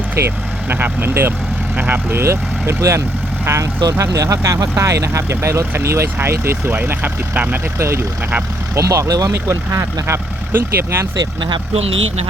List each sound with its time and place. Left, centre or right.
0.7 s speech: right
1.7 s speech: right
2.1 s speech: right
3.8 s speech: right
4.8 s speech: right
6.7 s speech: right
7.8 s speech: right
8.7 s speech: right
9.5 s speech: right